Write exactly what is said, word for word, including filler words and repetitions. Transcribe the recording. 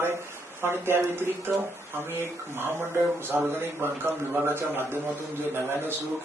आहे. आणि त्या व्यतिरिक्त आम्ही एक महामंडळ सार्वजनिक बांधकाम विभागाच्या माध्यमातून जे नव्याने सुरू.